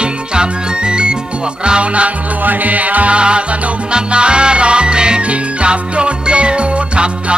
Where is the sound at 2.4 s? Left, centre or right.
Right.